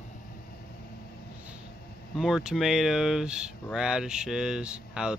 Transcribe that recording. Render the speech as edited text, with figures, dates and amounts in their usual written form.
More tomatoes, radishes,